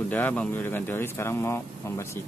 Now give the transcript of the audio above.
Udah Bang Billy udah ganti oli, sekarang mau membersihkan.